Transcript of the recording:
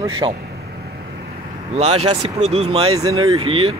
No chão. Lá já se produz mais energia.